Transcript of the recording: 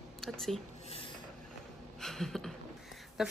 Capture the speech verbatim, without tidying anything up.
Let's see. The